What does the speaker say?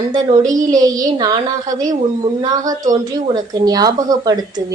அந்த நொடியிலேயே நானாகவே உன் முன்னாகத் தோன்றி உனக்கு ஞாபகப்படுத்துவேன்.